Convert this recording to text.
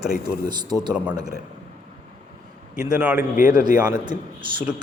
கர்த்தரை தொழுது ஸ்தோத்திரம் பண்ணுகிறேன். இந்த நாளின் வேத தியானத்தின் சுருக்க.